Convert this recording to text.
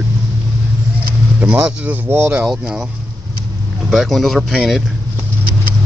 The Mazda is walled out now. The back windows are painted.